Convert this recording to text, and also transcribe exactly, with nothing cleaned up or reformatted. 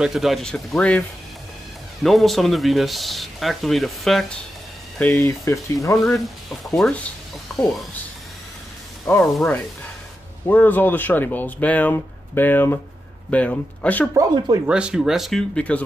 Effect to die just hit the grave. Normal summon the Venus. Activate effect. Pay fifteen hundred. Of course. Of course. Alright. Where's all the shiny balls? Bam, bam, bam. I should probably play Rescue Rescue because of